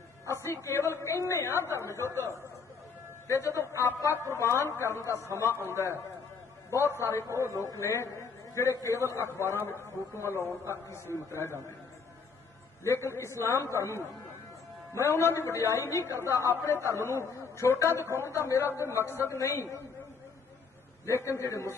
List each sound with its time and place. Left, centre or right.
0.7 s speech: left
3.3 s speech: left
7.2 s a man's voice: right
7.7 s a man's voice: left
10.4 s a man's voice: right
10.7 s speech: left
12.8 s speech: left
21.0 s speech: left